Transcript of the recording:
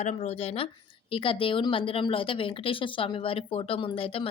రోజైనా. ఇక దేవుని మందిరంలో అయితే వెంకటేశ్వర స్వామి వారి ఫోటో ముందైతే.